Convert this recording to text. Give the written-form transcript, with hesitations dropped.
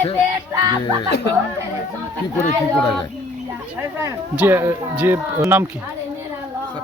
যে কি করে কি করা যায়। যে নাম কি?